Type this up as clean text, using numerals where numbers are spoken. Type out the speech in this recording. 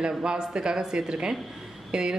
வாசத்துக்காக சேர்த்துருக்கேன். இதை.